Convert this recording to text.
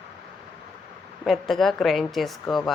మెత్తగా గ్రైండ్ చేసుకోవాలి.